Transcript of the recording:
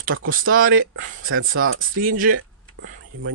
Accostare senza stringere in maniera.